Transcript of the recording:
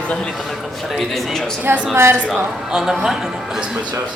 Взагалі-то на Мій день конференції. почався в Я змерзла. 12 ранку. А нормально, да? Розпочався.